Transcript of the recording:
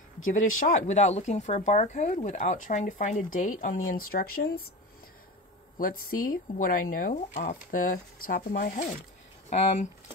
Give it a shot without looking for a barcode, without trying to find a date on the instructions. Let's see what I know off the top of my head.